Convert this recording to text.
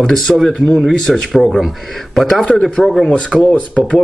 Of the Soviet moon research program. But after the program was closed, Popov